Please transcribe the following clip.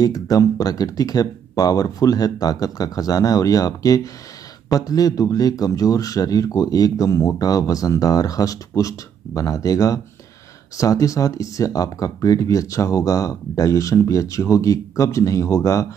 एकदम प्राकृतिक है, पावरफुल है, ताकत का खजाना है और यह आपके पतले दुबले कमज़ोर शरीर को एकदम मोटा वजनदार हष्ट पुष्ट बना देगा। साथ ही साथ इससे आपका पेट भी अच्छा होगा, डाइजेशन भी अच्छी होगी, कब्ज नहीं होगा।